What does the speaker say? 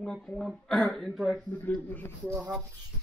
100 kroner ændrer ikke mit liv, hvis jeg skulle have haft.